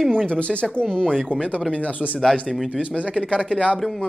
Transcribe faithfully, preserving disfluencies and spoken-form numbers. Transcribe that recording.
Muito, não sei se é comum aí, comenta pra mim na sua cidade tem muito isso, mas é aquele cara que ele abre uma